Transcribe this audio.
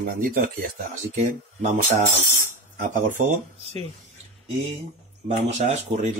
Blandito es que ya está. Así que vamos a apagar el fuego. Sí. Y vamos a escurrir.